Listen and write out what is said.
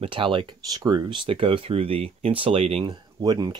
metallic screws that go through the insulating wooden